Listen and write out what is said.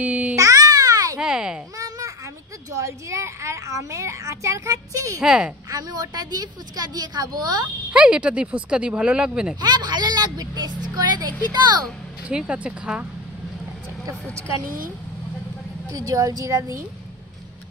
তাই? হ্যাঁ। মামা, আমি তো জলজিরা আর আমের আচার খাচ্ছি। হ্যাঁ। আমি ওটা দিয়ে ফুচকা দিয়ে খাবো। হ্যাঁ, এটা দিয়ে ফুচকা দিয়ে ভালো লাগবে নাকি? হ্যাঁ ভালো লাগবে, টেস্ট করে দেখি তো। ঠিক আছে খা। আচ্ছা, একটা ফুচকা নিই, একটু জলজিরা দিই।